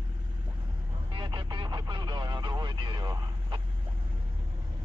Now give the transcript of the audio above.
Я тебя перецеплю давай на другое дерево.